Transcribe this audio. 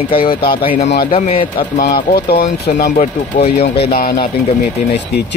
Kayo tatahin ng mga damit at mga cotton. So number 2 po yung kailangan natin gamitin na stitching.